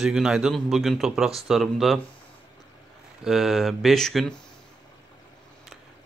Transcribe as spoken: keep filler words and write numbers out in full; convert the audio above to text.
Günaydın. Bugün Toprak Star'ımda beş gün.